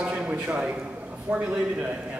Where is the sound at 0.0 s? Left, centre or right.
Right.